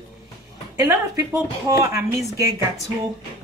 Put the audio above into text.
A lot of people call Amuse-Gueule Gateau.